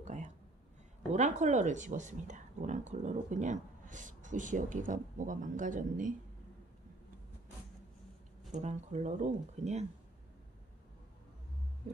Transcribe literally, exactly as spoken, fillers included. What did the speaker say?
볼까요? 노란 컬러를 집었습니다. 노란 컬러로 그냥 붓이 여기가 뭐가 망가졌네. 노란 컬러로 그냥.